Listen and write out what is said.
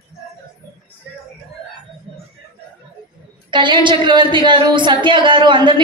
కళ్యాణ్ చక్రవర్తి గారు, సత్య గారు అందరినీ.